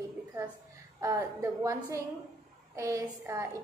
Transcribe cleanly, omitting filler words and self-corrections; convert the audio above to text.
Because the one thing is.